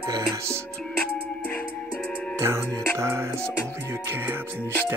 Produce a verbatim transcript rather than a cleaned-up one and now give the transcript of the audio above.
Ass, down your thighs, over your calves, and you step.